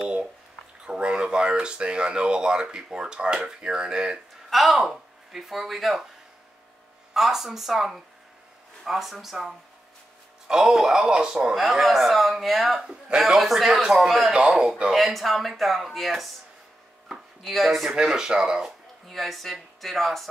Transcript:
Coronavirus thing. I know a lot of people are tired of hearing it. Oh, before we go. Awesome song. Awesome song. Oh, Outlaw song. Outlaw song, yeah. And don't forget Tom MacDonald, though. And Tom MacDonald, yes. You guys gotta give him a shout out. You guys did awesome.